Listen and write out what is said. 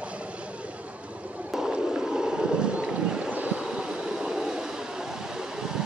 (no speech)